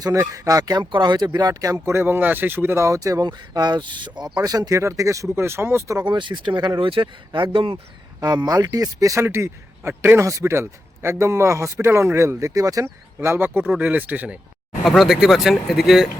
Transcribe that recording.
পেছনে ক্যাম্প করা হয়েছে, বিরাট ক্যাম্প করে, এবং সেই সুবিধা দেওয়া হচ্ছে এবং অপারেশন থিয়েটার থেকে শুরু করে সমস্ত রকমের সিস্টেম এখানে রয়েছে। একদম multi speciality train hospital, একদম hospital on rail দেখতে পাচ্ছেন লালবাগ court road rail স্টেশনে। আপনারা দেখতে পাচ্ছেন এদিকে।